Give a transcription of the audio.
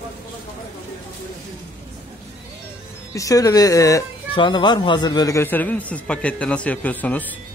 Biz şöyle bir şu anda var mı hazır, böyle gösterebilir misiniz pakette nasıl yapıyorsunuz?